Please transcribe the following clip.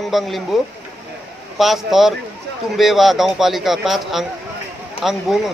लिम्बू, 5 थर तुम्बेवा गाउँपालिका 5 आङबुङ।